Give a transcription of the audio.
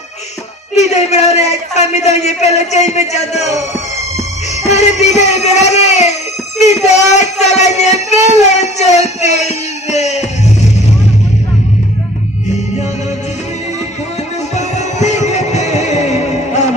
ᱵᱤᱫᱟᱹᱭ ᱵᱮᱲᱟ ᱨᱮ ᱟᱡ ᱥᱟᱶ ᱢᱤᱫ ᱫᱷᱟᱣ ᱧᱮᱯᱮᱞ ᱦᱚᱪᱚᱧ ᱢᱮ ᱪᱟᱸᱫᱚ᱾ ᱟᱨ ᱵᱤᱫᱟᱹᱭ ᱵᱮᱲᱟ ᱨᱮ ᱢᱤᱫ ᱫᱷᱟᱣ ᱟᱡ ᱥᱟᱞᱟᱜ ᱧᱮᱯᱮᱞ ᱦᱚᱪᱚ ᱠᱟᱹᱧ ᱢᱮ᱾ ᱤᱧᱟᱹᱜ ᱡᱤᱣᱤ ᱠᱷᱚᱱ ᱵᱟᱹᱲᱛᱤ ᱠᱟᱛᱮ᱾